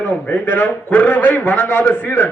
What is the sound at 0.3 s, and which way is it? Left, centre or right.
A man's voice, left.